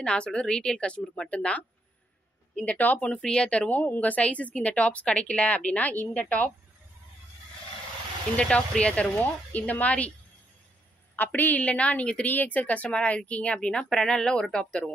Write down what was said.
நான் சொல்கிறது ரீட்டைல் கஸ்டமருக்கு மட்டும்தான். இந்த டாப் ஒன்று ஃப்ரீயாக தருவோம். உங்கள் சைஸஸ்க்கு இந்த டாப்ஸ் கிடைக்கல அப்படின்னா இந்த டாப் ஃப்ரீயாக தருவோம். இந்த மாதிரி அப்படி இல்லைன்னா நீங்கள் 3XL கஸ்டமராக இருக்கீங்க அப்படின்னா பிரணலில் ஒரு டாப் தருவோம்.